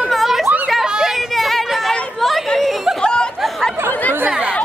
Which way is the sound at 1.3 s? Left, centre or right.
Centre.